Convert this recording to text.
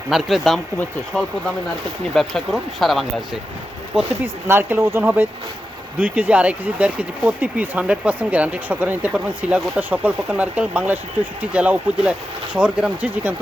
নারকেলের দাম কমেছে, স্বল্প দামে নারকেল কিনে ব্যবসা করুন সারা বাংলাদেশে। প্রতি পিস নারকেলের ওজন হবে 2 KG, 2.5 KG, 1.5 KG. প্রতি পিস 100% গ্যারান্টি সহকারে নিতে পারবেন। শিলা গোটা সকল প্রকার নারকেল বাংলাদেশের 64 জেলা, উপজেলায়, শহর, গ্রাম যে যেখান।